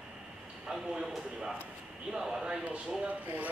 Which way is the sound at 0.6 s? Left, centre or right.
Centre.